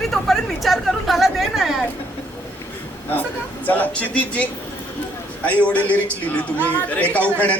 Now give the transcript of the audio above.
तोपर्यंत विचार करून मला दे ना यार. हा. चला क्षितिजजी, आई एवढे लिरिक्स लिहिले तुम्ही एका उखाण्यात.